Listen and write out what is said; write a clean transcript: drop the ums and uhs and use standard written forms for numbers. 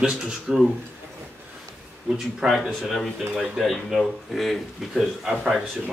Misconstrue what you practice and everything like that, you know? Yeah. Because I practice it.